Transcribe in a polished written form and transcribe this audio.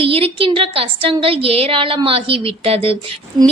இருக்கின்ற கஷ்டங்கள் ஏராளமாகிவிட்டது.